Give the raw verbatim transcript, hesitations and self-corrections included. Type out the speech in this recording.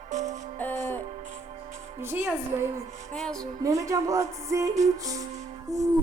Ee, Bir şey yazıyor Eymen. Ne yazıyor? Mehmet Can Polat Z üç U.